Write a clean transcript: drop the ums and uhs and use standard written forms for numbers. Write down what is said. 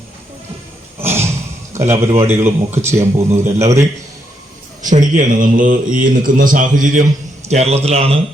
കലാപരിപാടികളും ഒക്കെ ചെയ്യാൻ പോകുന്നവരെല്ലാവരെയും ക്ഷണിക്കുകയാണ്. നമ്മൾ ഈ നിൽക്കുന്ന സാഹചര്യം കേരളത്തിലാണ്.